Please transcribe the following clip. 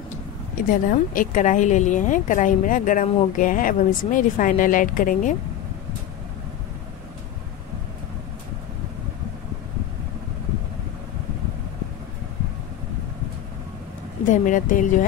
इधर हम एक कढ़ाई ले लिए हैं। कढ़ाई मेरा गर्म हो गया है। अब हम इसमें refine oil add करेंगे। इधर मेरा तेल जो है।